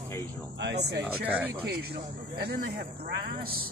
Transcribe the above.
Occasional. I see. Okay, cherry occasional. And then they have brass.